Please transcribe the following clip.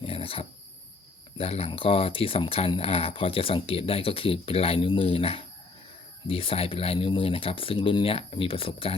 เนี่ยนะครับ ด้านหลังก็ที่สำคัญพอจะสังเกตได้ก็คือเป็นลายนิ้วมือนะ ดีไซน์เป็นลายนิ้วมือนะครับ ซึ่งรุ่นนี้มีประสบการณ์